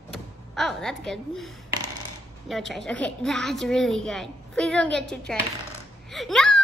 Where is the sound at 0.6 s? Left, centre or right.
Centre.